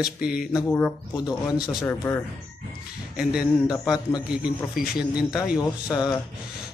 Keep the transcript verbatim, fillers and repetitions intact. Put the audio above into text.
S P nag-work po doon sa server. And then dapat magiging proficient din tayo sa